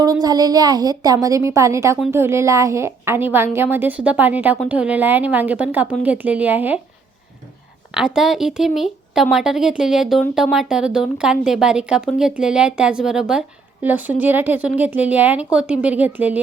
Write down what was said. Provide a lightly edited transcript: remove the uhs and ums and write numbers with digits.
तोडून झालेले आहेत, त्यामध्ये मी पाणी टाकून ठेवलेलं आहे आणि वांग्यामध्ये सुद्धा पाणी टाकून ठेवलेलं आहे आणि वांगे पण कापून घेतलेली आहे. आता इथे मी टमाटर घेतलेली आहे, 2 टमाटर, 2 कांदे बारीक कापून घेतलेले आहेत, त्याचबरोबर लसूण जिरा ठेचून घेतलेली आहे आणि कोथिंबीर घेतलेली.